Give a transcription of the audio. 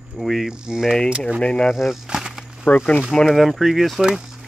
We may or may not have broken one of them previously.